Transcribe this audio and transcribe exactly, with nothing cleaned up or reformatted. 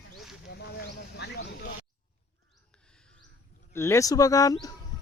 লেচু বাগান।